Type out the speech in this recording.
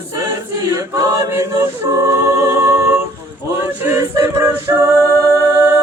Серці, як камінь ношу, очисти, прошу.